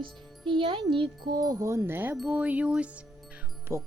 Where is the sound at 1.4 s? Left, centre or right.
Right.